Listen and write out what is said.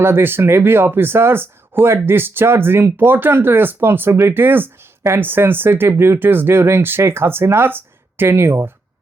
Bangladesh Navy officers who had discharged important responsibilities and sensitive duties during Sheikh Hasina's tenure.